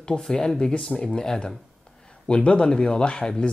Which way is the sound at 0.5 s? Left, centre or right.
Centre.